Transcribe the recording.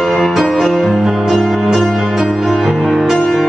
(no speech)